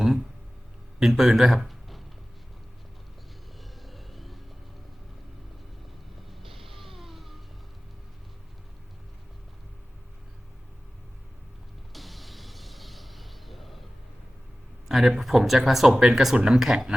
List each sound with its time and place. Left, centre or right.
0.9 s speech: centre
3.6 s vehicle: centre
6.4 s music: centre
11.9 s music: centre
14.8 s speech: centre
16.0 s speech: centre